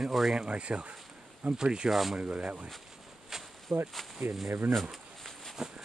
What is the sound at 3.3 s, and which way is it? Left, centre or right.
Insect, centre.